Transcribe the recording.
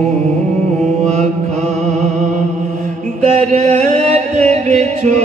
आखां दर्द।